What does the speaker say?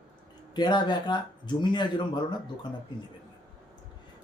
টেরা ব্যাকা জমি নেওয়া যেরকম ভালো না, দোকান আপনি নেবেন না।